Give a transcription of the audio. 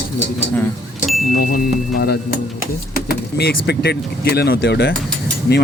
मोहन महाराज म्हणून होते. मी एक्सपेक्टेड केलं नव्हतं एवढं. मी.